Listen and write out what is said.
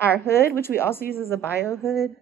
Our hood, which we also use as a biohood.